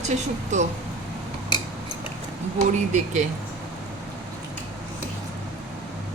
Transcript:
শুক্তো বড়ি দেখে।